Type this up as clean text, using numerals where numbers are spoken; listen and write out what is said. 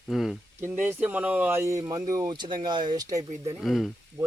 కింద వేస్తే మనం అది మందు ఉచితంగా వేస్ట్ అయిపోయిద్దని.